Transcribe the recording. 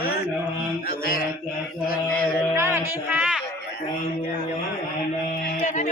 สวัสดีค่ะ